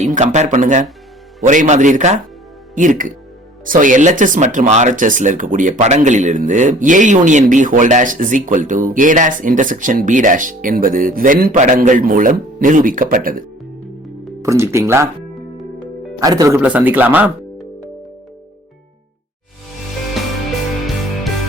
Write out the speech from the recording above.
Compare பண்ணுங்க. ஒரே மாதிரி இருக்கா? இருக்கு. சோ LHS மற்றும் RHS இருக்கக்கூடிய படங்களிலிருந்து A union B whole dash is equal to A dash intersection B dash என்பது வென் படங்கள் மூலம் நிரூபிக்கப்பட்டது. புரிஞ்சுக்கிட்டீங்களா? அடுத்த வகுப்புல சந்திக்கலாமா?